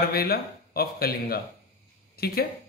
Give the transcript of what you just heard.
Kharavela of Kalinga, ठीक है।